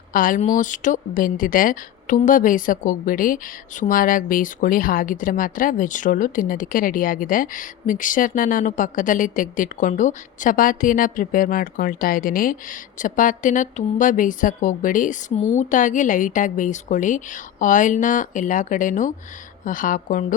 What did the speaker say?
Almost ಬೆಂದಿದೆ. ತುಂಬ ಬೇಯಿಸೋಕೆ ಹೋಗಬೇಡಿ, ಸುಮಾರಾಗಿ ಬೇಯಿಸ್ಕೊಳ್ಳಿ. ಹಾಗಿದ್ರೆ ಮಾತ್ರ ವೆಜ್ ರೋಲು ತಿನ್ನೋದಕ್ಕೆ ರೆಡಿಯಾಗಿದೆ. ಮಿಕ್ಸರ್ನ ನಾನು ಪಕ್ಕದಲ್ಲಿ ತೆಗೆದಿಟ್ಕೊಂಡು ಚಪಾತಿನ ಪ್ರಿಪೇರ್ ಮಾಡ್ಕೊಳ್ತಾ ಇದ್ದೀನಿ. ಚಪಾತಿನ ತುಂಬ ಬೇಯಿಸೋಕೆ ಹೋಗಬೇಡಿ, ಸ್ಮೂತಾಗಿ ಲೈಟಾಗಿ ಬೇಯಿಸ್ಕೊಳ್ಳಿ. ಆಯಿಲ್ನ ಎಲ್ಲ ಕಡೆಯೂ ಹಾಕ್ಕೊಂಡು.